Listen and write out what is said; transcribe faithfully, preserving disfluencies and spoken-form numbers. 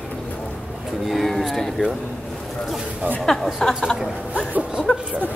Can you stand up here, though? Oh, I'll, I'll say it's okay. Check.